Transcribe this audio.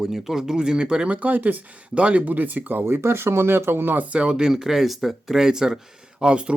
Тож, друзі, не перемикайтесь, далі буде цікаво. І перша монета у нас — це один крейцер Австро.